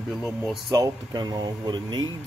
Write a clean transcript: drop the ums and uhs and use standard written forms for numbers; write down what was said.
Be a little more salt depending on what it needs.